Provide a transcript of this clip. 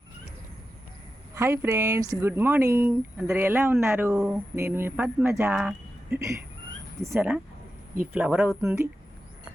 Hi friends, good morning. అందరూ ఎలా ఉన్నారు? నేను మీ పద్మజ. చూసారా, ఈ ఫ్లవర్ అవుతుంది.